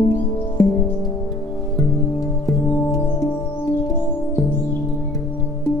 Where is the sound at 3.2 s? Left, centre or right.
Left.